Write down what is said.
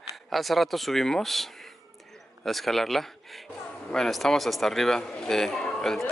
Hace rato subimos a escalarla. Bueno, estamos hasta arriba del